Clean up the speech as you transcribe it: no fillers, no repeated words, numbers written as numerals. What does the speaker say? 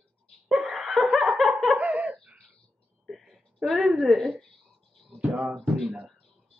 What is it? John Cena.